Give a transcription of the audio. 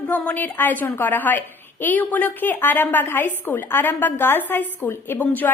ভ্রমণের আয়োজন করা হয়। এই উপলক্ষে Arambagh high school, Arambagh girls high school এবং